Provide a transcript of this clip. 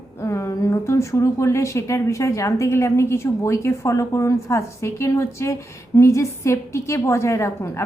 নতুন শুরু করলে সেটার বিষয়ে জানতে গেলে আপনি কিছু বইকে ফলো করুন ফার্স্ট। সেকেন্ড হচ্ছে নিজের সেফটিকে বজায় রাখুন।